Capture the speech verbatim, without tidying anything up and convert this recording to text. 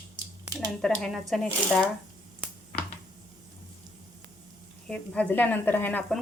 नंतर आहे ना चण्याची डाळ. हे भाजल्यानंतर आहे ना आपण.